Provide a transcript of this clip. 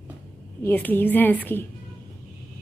ये स्लीव्स हैं इसकी।